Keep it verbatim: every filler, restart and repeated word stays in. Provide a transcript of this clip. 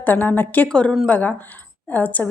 त्यांना नक्की करून बघा. चवी.